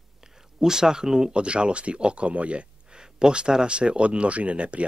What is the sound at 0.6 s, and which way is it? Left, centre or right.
Speech, centre.